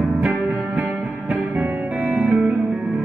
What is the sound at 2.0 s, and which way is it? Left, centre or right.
Music, centre.